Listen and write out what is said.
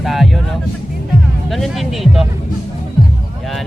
Tayo, no? Ganun din dito. Yan.